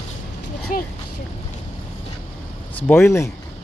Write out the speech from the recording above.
It's boiling.